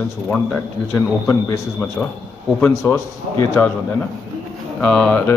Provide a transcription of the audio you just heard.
Want that यो चाहिँ open बेसिसमा छ, ओपन सोर्स, के चार्ज हुँदैन। र।